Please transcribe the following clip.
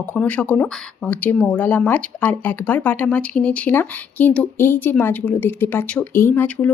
কখনো সখনো হচ্ছে মৌরালা মাছ আর একবার বাটা মাছ কিনেছিলাম। কিন্তু এই যে মাছগুলো দেখতে পাচ্ছ, এই মাছগুলো।